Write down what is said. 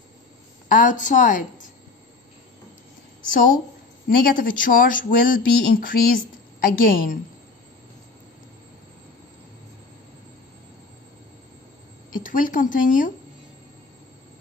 Outside. So negative charge will be increased again. It will continue.